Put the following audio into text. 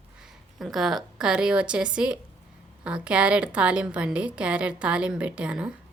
ఇంకా కర్రీ వచ్చేసి క్యారెట్ తాలింపు అండి. క్యారెట్ తాలింపు పెట్టాను.